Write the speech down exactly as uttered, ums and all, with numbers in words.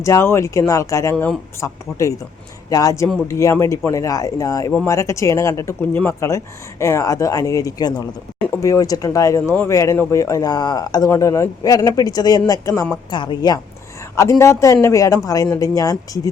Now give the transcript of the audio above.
കഞ്ചാവ് വലിക്കുന്ന ആൾക്കാരങ്ങ് സപ്പോർട്ട് ചെയ്തു. രാജ്യം മുടിയാൻ വേണ്ടി പോണ ഇവന്മാരൊക്കെ ചെയ്യണ കണ്ടിട്ട് കുഞ്ഞു മക്കൾ അത് അനുകരിക്കും എന്നുള്ളത് ഉപയോഗിച്ചിട്ടുണ്ടായിരുന്നു. വേടൻ ഉപയോ അതുകൊണ്ട് തന്നെ വേടനെ പിടിച്ചത് എന്നൊക്കെ നമുക്കറിയാം. അതിന്റെ അകത്ത് തന്നെ വേടൻ പറയുന്നുണ്ട്, ഞാൻ തിരു.